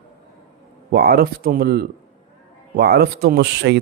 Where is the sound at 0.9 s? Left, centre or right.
Right.